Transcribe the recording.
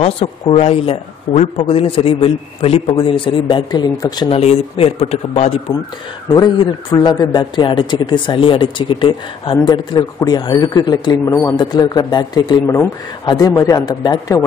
சுவாச குழாயில் உள்பகுதியிலும் சரி வெளிப்பகுதியிலும் சரி பாக்டீரியல் இன்ஃபெக்ஷனால் ஏற்பட்டிருக்க பாதிப்பும், நுரையீரல் ஃபுல்லாகவே பாக்டீரியா அடைச்சிக்கிட்டு சளி அடைச்சிக்கிட்டு அந்த இடத்துல இருக்கக்கூடிய அழுக்குகளை க்ளீன் பண்ணுவோம், அந்த இடத்துல இருக்கிற பாக்டீரியா க்ளீன் பண்ணுவோம். அதே மாதிரி அந்த பாக்டீரியா.